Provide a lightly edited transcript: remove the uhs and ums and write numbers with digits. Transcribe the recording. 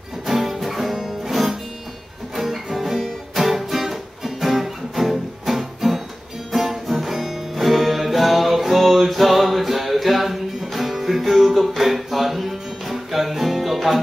เมื่อดาวโคจรมาเจอกัน ฤดูก็เปลี่ยนผัน กันก็พัน